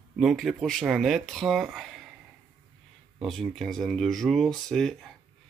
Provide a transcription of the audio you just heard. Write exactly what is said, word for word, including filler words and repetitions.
Donc les prochains à naître, dans une quinzaine de jours, c'est